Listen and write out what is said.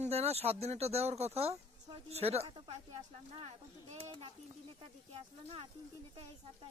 দেয় না, 7 দিনেরটা দেওয়ার কথা। 6 দিনের সেটা তো পাইতে আসলাম না, এখন তো দেয় না, 3 দিনেরটা দিতে আসলো না, 3 দিনেরটা এই সপ্তাহে।